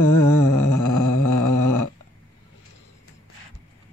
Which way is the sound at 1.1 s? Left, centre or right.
Left.